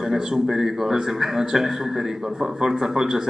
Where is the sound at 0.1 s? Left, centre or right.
Centre.